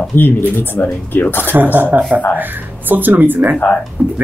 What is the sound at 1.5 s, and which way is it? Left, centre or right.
Speech, right.